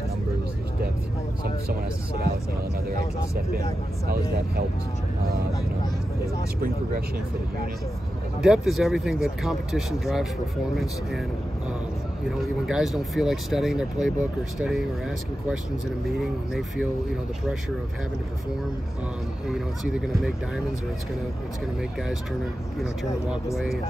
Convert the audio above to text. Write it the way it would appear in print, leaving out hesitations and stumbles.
Numbers, there's depth. Someone has to sit out, another guy can step in. How has that helped the spring progression for the unit? Depth is everything, but competition drives performance. And when guys don't feel like studying their playbook or studying or asking questions in a meeting, when they feel the pressure of having to perform, it's either going to make diamonds or it's going to make guys turn and walk away.